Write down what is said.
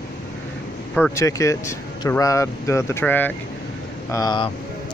Per ticket to ride the track.